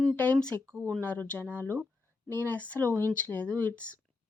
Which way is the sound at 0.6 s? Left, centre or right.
Right.